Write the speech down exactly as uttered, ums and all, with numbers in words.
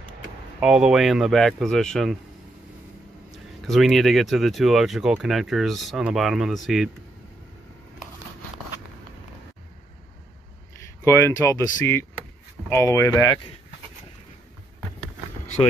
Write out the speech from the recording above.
All the way in the back position, because we need to get to the two electrical connectors on the bottom of the seat. Go ahead and tilt the seat all the way back so